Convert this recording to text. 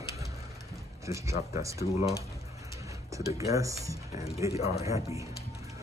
Just dropped that stool off to the guests and they are happy.